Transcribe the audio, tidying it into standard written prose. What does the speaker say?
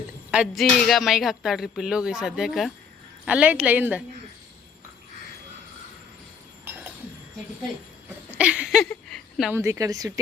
ಅಜ್ಜಿ ಈಗ ಮೈಗೆ ಹಾಕ್ತಾಳ್ರಿ ಪಿಲ್ಲೋಗಿ ಸದ್ಯಕ್ಕೆ. ಅಲ್ಲೇ ಐತ್ಲ ಹಿಂದ. ನಮ್ದು ಈ ಕಡೆ ಸುಟ್ಟಿ.